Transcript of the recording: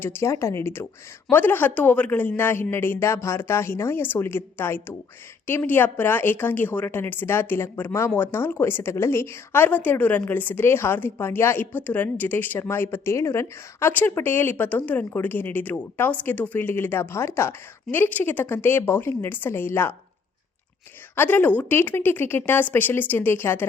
ಜೊತೆಯಾಟ ನೀಡಿದರು. ಮೊದಲ 10 ಓವರ್ಗಳಲ್ಲಿನ ಹಿನ್ನಡೆಯಿಂದ ಭಾರತ ಹೀನಾಯ ಸೋಲಿಗೆತ್ತಾಯಿತು. ಟೀಂ ಇಂಡಿಯಾ ಪರ ಏಕಾಂಗಿ ಹೋರಾಟ ನಡೆಸಿದ ತಿಲಕ್ ವರ್ಮಾ 34 ಎಸೆತಗಳಲ್ಲಿ 62 ರನ್ ಗಳಿಸಿದರೆ, Hardik Pandya 20 run, Jitesh Sharma 27 run, Akshar Patel 21 run ಕೊಡುಗೆ ನೀಡಿದರು. ಟಾಸ್ ಗೆದ್ದು ಫೀಲ್ಡ್ಗಿಳಿದ ಭಾರತ ನಿರೀಕ್ಷೆಗೆ ತಕ್ಕಂತೆ ಬೌಲಿಂಗ್ ನಡೆಸಲೇ ಇಲ್ಲ. ಅದರಲ್ಲೂ ಟಿ20 ಕ್ರಿಕೆಟ್ನ ಸ್ಪೆಷಲಿಸ್ಟ್ ಎಂದೇ ಖ್ಯಾತರ.